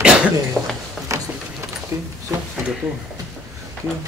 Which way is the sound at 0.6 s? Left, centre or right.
Centre.